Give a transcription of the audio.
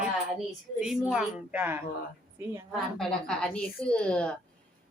อันนี้คือ สีม่วงจ้า สีหยัง ผ่านไปแล้วค่ะ อันนี้คือ